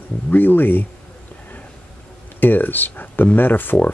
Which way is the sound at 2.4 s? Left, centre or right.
Left.